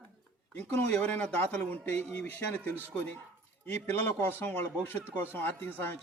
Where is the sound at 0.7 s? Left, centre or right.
Centre.